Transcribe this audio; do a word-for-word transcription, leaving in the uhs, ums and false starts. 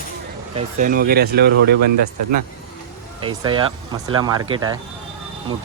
काही सण वगैरे असल्यावर होडे बंद असतात ना. ऐसा या मसला मार्केट आहे. मोठी.